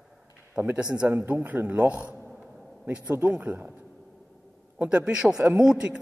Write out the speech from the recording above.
damit es in seinem dunklen Loch nicht so dunkel hat. Und der Bischof ermutigt